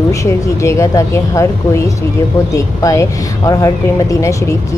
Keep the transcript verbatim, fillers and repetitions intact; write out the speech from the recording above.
Share कीजिएगा ताकि हर कोई इस वीडियो को देख पाए और हर कोई मदीना शरीफ की।